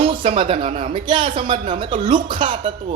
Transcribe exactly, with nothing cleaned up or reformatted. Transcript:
હું સમાધાન? અને અમે ક્યાં સમાજના? અમે તો લુખા તત્વો.